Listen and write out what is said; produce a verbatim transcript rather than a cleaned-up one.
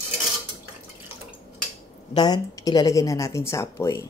Then, ilalagay na natin sa apoy.